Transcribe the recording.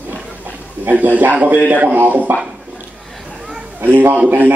Nga kyekyakuviiriddeko n'okufa. Olinga ogutalina.